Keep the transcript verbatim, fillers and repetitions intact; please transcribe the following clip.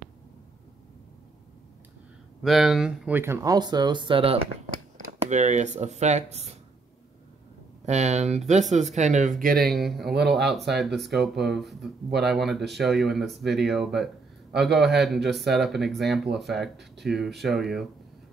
Then we can also set up various effects. And this is kind of getting a little outside the scope of what I wanted to show you in this video, but I'll go ahead and just set up an example effect to show you.